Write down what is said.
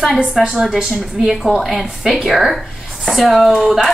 Find a special edition vehicle and figure. So that